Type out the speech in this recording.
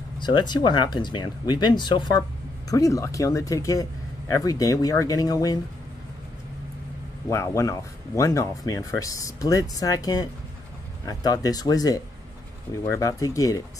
So let's see what happens, man. We've been so far pretty lucky on the ticket. Every day we are getting a win. Wow, one off. One off, man. For a split second, I thought this was it. We were about to get it.